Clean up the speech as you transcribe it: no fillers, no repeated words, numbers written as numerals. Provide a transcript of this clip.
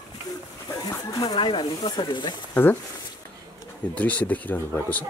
फेसबुकमा लाइभ हाल्ने कसरी हो? हजुर, यो दृश्य देखिरहनु भएको छ।